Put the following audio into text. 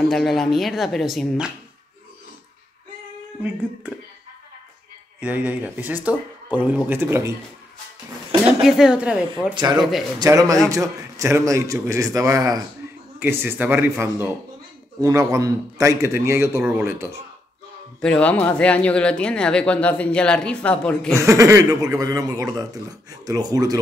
Mandarlo a la mierda, pero sin más. Me encanta. Mira, mira, mira. ¿Es esto? Por lo mismo que este, pero aquí. No empieces otra vez, por Charo me ha dicho que se estaba rifando una guantay que tenía yo todos los boletos. Pero vamos, hace años que lo tiene. A ver cuándo hacen ya la rifa, porque... No, porque va a ser una muy gorda, te lo juro, te lo